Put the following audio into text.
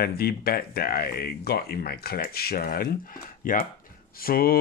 Bendy bat that I got in my collection. Yep. So